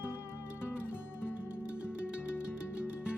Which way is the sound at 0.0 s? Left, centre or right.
Left.